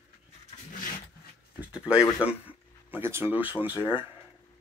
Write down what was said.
Just to play with them. I get some loose ones here.